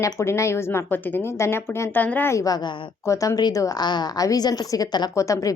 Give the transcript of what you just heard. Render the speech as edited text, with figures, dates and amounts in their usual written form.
ಧನಿಯಾ ಪುಡಿನ ಯೂಸ್ ಮಾಡ್ಕೊತಿದ್ದೀನಿ. ಧನಿಯಾ ಪುಡಿ ಅಂತಂದ್ರೆ ಇವಾಗ ಕೊತ್ತಂಬರಿದು ಅವೀಜ್ ಅಂತ ಸಿಗುತ್ತಲ್ಲ ಕೊತ್ತಂಬರಿ.